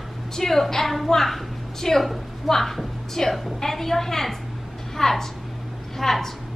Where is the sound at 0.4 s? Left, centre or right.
Centre.